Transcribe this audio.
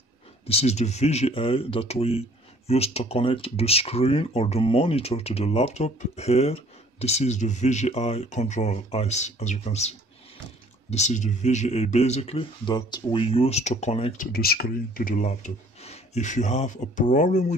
This is the VGA that we use to connect the screen or the monitor to the laptop. Here, this is the VGA control IC, as you can see. This is the VGA basically that we use to connect the screen to the laptop. If you have a problem with